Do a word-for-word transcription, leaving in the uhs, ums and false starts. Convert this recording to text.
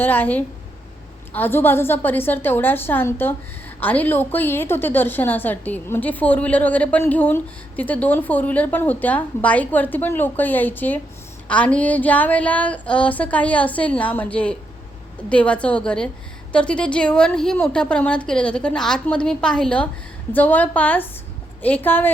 आहे. आजूबाजूचा परिसर तेवढाच शांत आणि लोक येत होते दर्शनासाठी. म्हणजे फोर व्हीलर वगैरे पण घेऊन तिथे दोन फोर व्हीलर पण होत्या, बाईकवरती पण लोक यायचे. आणि ज्या वेळेला असं काही असेल ना, म्हणजे देवाचं वगैरे, तर तिथे जेवणही मोठ्या प्रमाणात केलं जातं. कारण आतमध्ये मी पाहिलं जवळपास एका वे.